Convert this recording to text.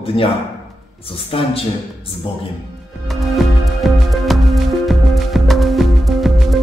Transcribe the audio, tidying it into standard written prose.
Dnia. Zostańcie z Bogiem.